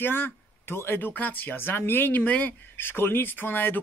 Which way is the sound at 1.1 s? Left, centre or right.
Left.